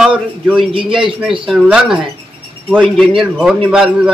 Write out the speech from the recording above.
और जो इंजीनियर इसमें संलग्न हैं वो इंजीनियर भवन निर्माण।